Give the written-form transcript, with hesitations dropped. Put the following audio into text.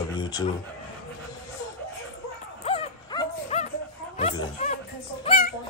YouTube? Look at that.